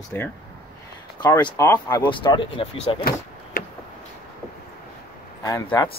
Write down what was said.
There. Car is off. I will start it in a few seconds. And that's